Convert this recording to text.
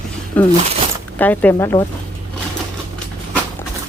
ใกล้เต็มแล้วรถ